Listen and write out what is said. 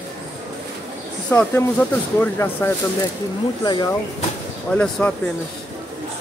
Pessoal, temos outras cores da saia também aqui, muito legal. Olha só apenas.